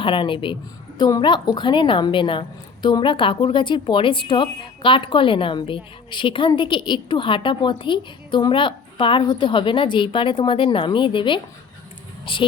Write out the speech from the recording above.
ভাড়া নেবে। তোমরা ওখানে নামবে না, তোমরা কাঁকুড়গাছির পরের স্টপ কাঠকলে নামবে। সেখান থেকে একটু হাঁটা পথেই তোমরা পার হতে হবে না, যেই পারে তোমাদের নামিয়ে দেবে সেই।